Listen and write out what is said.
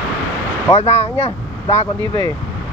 Rồi ra nhá, ra còn đi về.